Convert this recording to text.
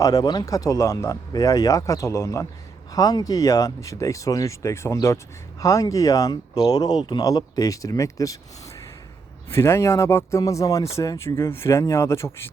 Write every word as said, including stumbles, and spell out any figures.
Arabanın kataloğundan veya yağ kataloğundan hangi yağın, işte Dexron üç, Dexron dört, hangi yağın doğru olduğunu alıp değiştirmektir. Fren yağına baktığımız zaman ise, çünkü fren yağı da çok